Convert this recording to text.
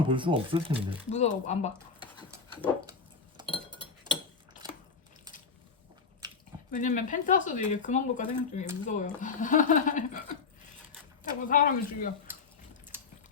볼 수가 없을 텐데. 무서워, 안 봐. 왜냐면 펜트하우스도 이제 그만 볼까 생각 중이에요. 무서워요. 자꾸 사람을 죽여.